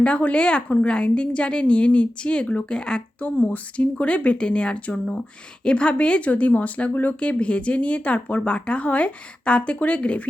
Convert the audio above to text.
ঠান্ডা হলে এখন গ্রাইন্ডিং জারে নিয়ে নিচ্ছি এগুলোকে একদম মসৃণ করে বেটে নেওয়ার জন্য। এভাবে যদি মশলাগুলোকে ভেজে নিয়ে তারপর বাটা হয়, তাতে করে গ্রেভি।